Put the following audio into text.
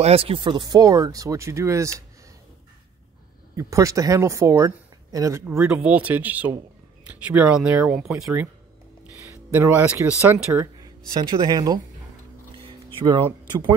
I'll ask you for the forward. So what you do is you push the handle forward and it'll read a voltage. So it should be around there, 1.3. Then it'll ask you to center the handle. Should be around 2.5.